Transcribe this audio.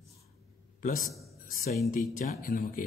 Plus sine theta എന്ന് നമുക്ക്.